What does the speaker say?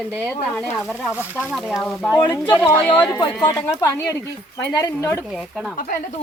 എന്തേതാണ് അവരുടെ അവസ്ഥ എന്നറിയാവോ? പൊളിച്ചു പോയോര് പൊയ്ക്കോട്ടങ്ങൾ പണിയെടുക്കി വൈകുന്നേരം എന്നോട് കേക്കണം. അപ്പൊ എന്റെ.